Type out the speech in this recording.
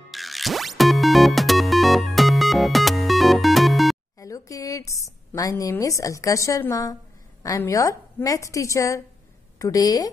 Hello kids, my name is Alka Sharma. I am your math teacher. Today